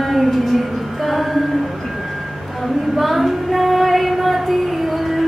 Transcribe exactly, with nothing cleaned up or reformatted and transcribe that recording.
আমি বাংলায় মাতি।